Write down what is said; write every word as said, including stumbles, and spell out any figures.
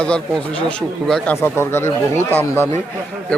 হাজার পঁচিশশো শুক্রবার কাঁচা তরকারির বহুত আমদানি।